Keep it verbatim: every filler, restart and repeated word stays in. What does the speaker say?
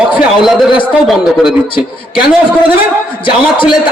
ওয়াকফে আওলাদের রাস্তাও বন্ধ করে দিচ্ছে। কেন অফ করে দেবে? যে আমার ছেলে।